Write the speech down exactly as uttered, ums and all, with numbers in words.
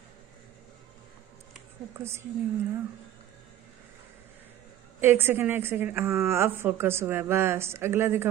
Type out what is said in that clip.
Focus ही नहीं हो रहा। एक सेकंड एक सेकंड, हाँ अब फोकस हुआ है बस। अगला दिखाओ।